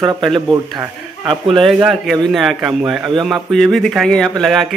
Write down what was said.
पहले बोर्ड था, आपको लगेगा कि अभी नया काम हुआ है। अभी हम आपको ये भी दिखाएंगे यहाँ पे लगा के।